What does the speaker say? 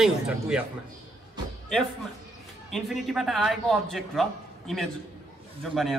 हुन्छ टु एफमा। एफमा इन्फिनिटीबाट आएको अब्जेक्ट र इमेज जुन बने।